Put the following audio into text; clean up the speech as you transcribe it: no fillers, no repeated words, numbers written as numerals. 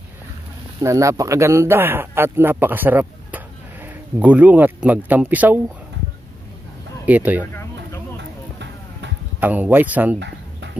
Na napakaganda at napakasarap gulong at magtampisaw. Ito yon, ang white sand.